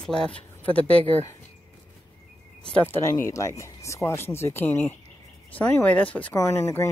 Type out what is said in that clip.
Left for the bigger stuff that I need, like squash and zucchini. So anyway, that's what's growing in the greenhouse.